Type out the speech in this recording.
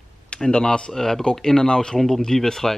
En daarnaast heb ik ook in en outs rondom die wedstrijd.